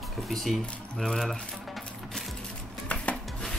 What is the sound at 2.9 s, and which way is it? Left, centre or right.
Rub, left.